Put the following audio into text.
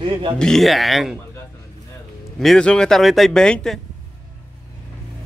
Bien. Mire, son esta ruedita hay 20.